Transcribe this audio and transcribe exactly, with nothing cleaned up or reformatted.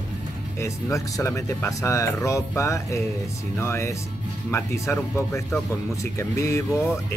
Es, no es solamente pasada de ropa, eh, sino es matizar un poco esto con música en vivo.